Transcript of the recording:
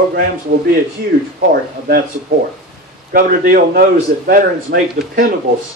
Programs will be a huge part of that support. Governor Deal knows that veterans make dependable